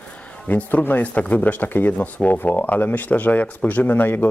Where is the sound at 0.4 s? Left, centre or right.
Left.